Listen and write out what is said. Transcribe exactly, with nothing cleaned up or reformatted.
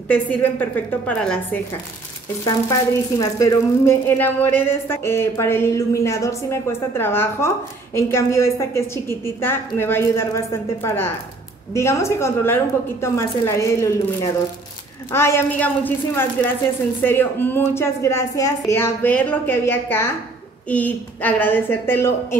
Te sirven perfecto para la ceja. Están padrísimas, pero me enamoré de esta. Eh, para el iluminador sí me cuesta trabajo. En cambio, esta que es chiquitita me va a ayudar bastante para, digamos que controlar un poquito más el área del iluminador. Ay, amiga, muchísimas gracias, en serio, muchas gracias. Quería ver lo que había acá y agradecértelo.